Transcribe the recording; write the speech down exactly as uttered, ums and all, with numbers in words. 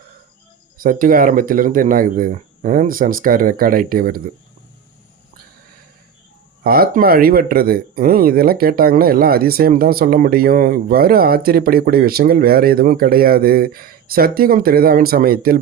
சத்தியுக ஆரம்பத்திலிருந்து என்ன ஆகுது? இந்த சன்ஸ்கார் ரெக்கார்ட் ஆகிட்டே வருது. ஆத்மா அழிவற்றது. இதெல்லாம் கேட்டாங்கன்னா எல்லாம் அதிசயம்தான் சொல்ல முடியும். இவ்வாறு ஆச்சரியப்படக்கூடிய விஷயங்கள் வேறு எதுவும் கிடையாது. சத்தியுகம் திரேதாவின் சமயத்தில்.